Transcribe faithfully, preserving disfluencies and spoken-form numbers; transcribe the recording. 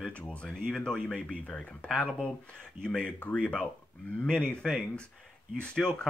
Individuals. And even though you may be very compatible, you may agree about many things, you still come